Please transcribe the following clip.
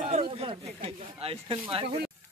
ऐसा मार।